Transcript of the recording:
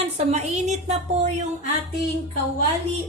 So mainit na po yung ating kawali.